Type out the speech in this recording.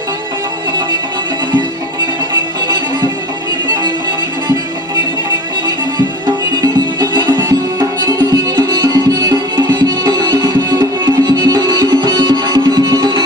(no speech)